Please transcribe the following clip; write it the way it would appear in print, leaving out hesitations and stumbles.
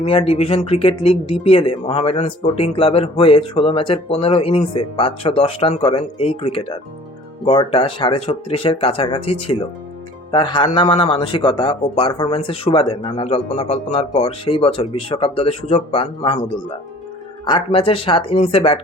Premier division cricket league ডিপিএলে Mohammedan sporting ক্লাবের হয়ে 16 ম্যাচের 15 ইনিংসে 510 রান করেন এই ক্রিকেটার। গড়টা 36.5-এর কাছাকাছি ছিল। তার হার না মানা মানসিকতা ও পারফরম্যান্সের সুবাদে নানা জল্পনা কল্পনার পর সেই বছর বিশ্বকাপ দলে সুযোগ পান মাহমুদুল্লাহ। 8 ম্যাচের 7 ইনিংসে ব্যাট।